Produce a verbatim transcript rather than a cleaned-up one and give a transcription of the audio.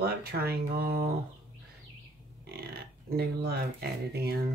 Love triangle. And new love added in.